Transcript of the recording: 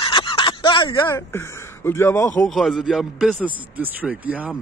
Geil. Und die haben auch Hochhäuser, die haben Business District, die haben.